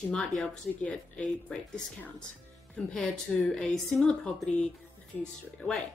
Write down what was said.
You might be able to get a great discount compared to a similar property a few streets away.